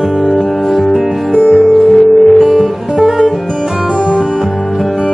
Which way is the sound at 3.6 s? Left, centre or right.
Centre.